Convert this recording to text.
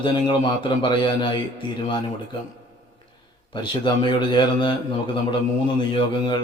വചനങ്ങൾ മാത്രം പറയാനായി തീരുമാനമെടുക്കാം. പരിശുദ്ധ അമ്മയോട് ചേർന്ന് നമുക്ക് നമ്മുടെ 3 നിയോഗങ്ങൾ.